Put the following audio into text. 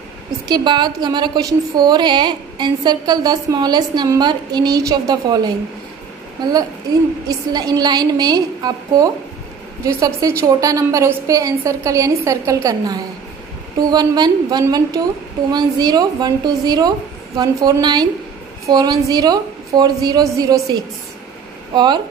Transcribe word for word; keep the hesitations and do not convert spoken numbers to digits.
उसके बाद हमारा क्वेश्चन फोर है, encircle the smallest number in each of the following. मतलब इन इस इन लाइन में आपको जो सबसे छोटा नंबर है उस पर एनसर्कल यानी सर्कल करना है। Two one one, one one two, two one zero, one two zero, one four nine, four one zero, four zero zero six और।